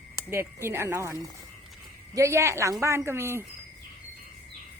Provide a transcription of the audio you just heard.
เด็ดกินอ่อนๆ เยอะแยะหลังบ้านก็มี